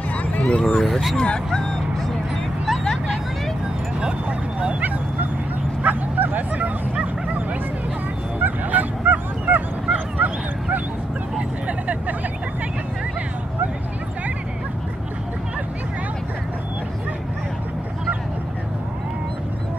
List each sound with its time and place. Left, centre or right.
0.6 s speech: left
0.8 s speech: centre
1.1 s speech: centre
4.0 s bow-wow: right
5.8 s bow-wow: right
8.4 s honk: right
9.9 s bow-wow: right
11.6 s vehicle: right